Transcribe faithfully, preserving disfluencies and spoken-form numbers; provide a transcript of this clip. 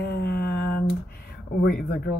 And we, the girls.